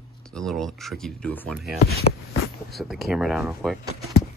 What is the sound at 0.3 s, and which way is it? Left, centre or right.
Speech, centre.